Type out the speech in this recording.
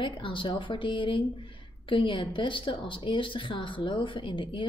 Aan zelfwaardering kun je het beste als eerste gaan geloven in de